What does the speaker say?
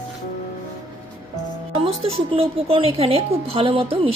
সমস্ত শুকনো উপকরণ এখানে খুব ভালো মতো।